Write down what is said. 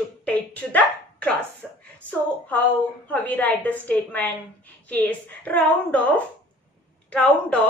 Take to the class. So how we write the statement? Yes, round off.